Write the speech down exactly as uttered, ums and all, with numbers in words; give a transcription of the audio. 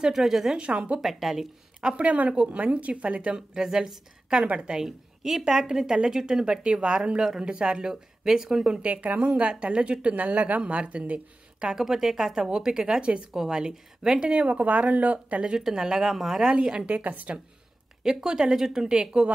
మరుసటి రోజు ఉదయం షాంపూ పెట్టాలి. అప్పుడే మనకు మంచి ఫలితం, రిజల్ట్స్ కనబడతాయి. ఈ ప్యాక్ని తెల్ల జుట్టును బట్టి వారంలో రెండుసార్లు వేసుకుంటుంటే క్రమంగా తెల్ల జుట్టు నల్లగా మారుతుంది. కాకపోతే కాస్త ఓపికగా చేసుకోవాలి. వెంటనే ఒక వారంలో తెల్ల జుట్టు నల్లగా మారాలి అంటే కష్టం. ఎక్కువ తెల్ల జుట్టు ఉంటే ఎక్కువ.